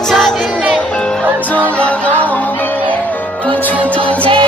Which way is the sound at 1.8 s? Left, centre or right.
Left.